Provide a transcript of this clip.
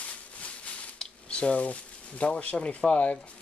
So $1.75.